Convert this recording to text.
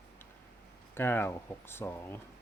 962